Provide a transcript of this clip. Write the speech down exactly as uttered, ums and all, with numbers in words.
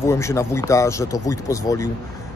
Powołują się na wójta, że to wójt pozwolił.